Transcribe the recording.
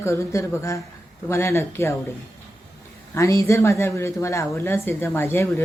करून तर बघा, तुम्हाला नक्की आवडेल. आणि जर माझा व्हिडिओ तुम्हाला आवडला असेल तर माझ्या व्हिडिओ.